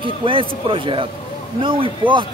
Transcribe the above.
Que com esse projeto, não importa.